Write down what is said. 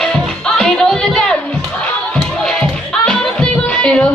Do you know the dance? Do you know?